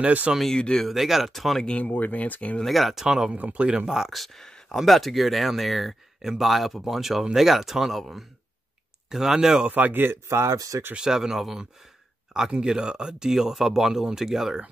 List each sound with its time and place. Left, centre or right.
0.0 s speech: right
0.6 s speech: centre
0.8 s speech: centre
1.7 s speech: left
2.6 s speech: centre
3.3 s speech: right
3.9 s speech: centre
9.7 s a man's voice: right
10.2 s speech: right
11.0 s speech: centre